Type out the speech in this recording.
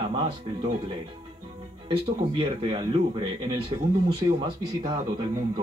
A más del doble. Esto convierte al Louvre en el segundo museo más visitado del mundo.